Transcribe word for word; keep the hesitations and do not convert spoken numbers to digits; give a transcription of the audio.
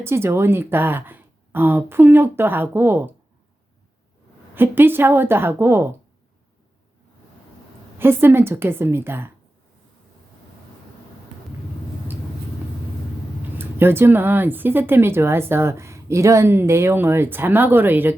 좋으니까 어, 풍욕도 하고 햇빛 샤워도 하고 했으면 좋겠습니다. 요즘은 시스템이 좋아서 이런 내용을 자막으로 이렇게.